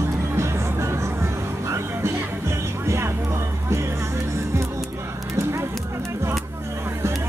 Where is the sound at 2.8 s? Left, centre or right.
Right.